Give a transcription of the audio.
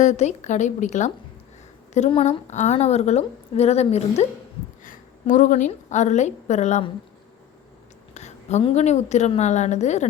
விரதத்தை கடைபிடிக்கலாம். திருமணம் ஆனவர்களும் விரதம் இருந்து முருகனின் அருளை பெறலாம். பங்குனி உத்திரம் நாளானது.